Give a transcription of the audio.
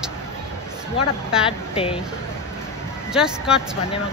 What a bad day. Just Cuts भन्नेमा।